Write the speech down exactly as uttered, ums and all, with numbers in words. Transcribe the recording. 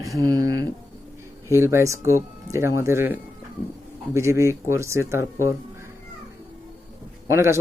Hill bioscope, যেটা আমাদের BJP করছে। তারপর অনেক।